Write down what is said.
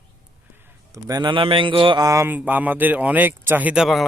তো banana mango আম আমাদের অনেক চাহিদা বাংলা।